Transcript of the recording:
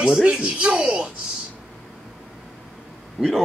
What is it? Yours. We don't.